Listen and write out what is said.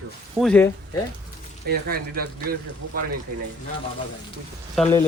શું છે? હે, અહીંયા ખાઈ ડીલર હોપારી ખાઈને. ચાલ, લઈ લે.